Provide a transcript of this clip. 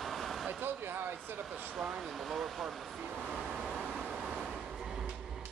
I told you how I set up a shrine in the lower part of the field.